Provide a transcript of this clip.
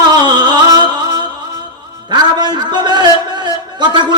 ধারাবাহিকভাবে কথাগুলো।